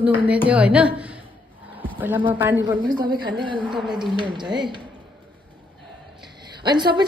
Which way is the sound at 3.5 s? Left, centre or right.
Centre.